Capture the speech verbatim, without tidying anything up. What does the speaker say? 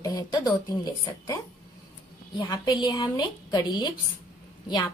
हैं तो दो तीन ले सकते हैं। यहाँ पे लिया है हमने कड़ी लीव्स, यहाँ।